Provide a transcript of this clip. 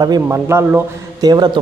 60 మండలాల్లో తీవ్ర.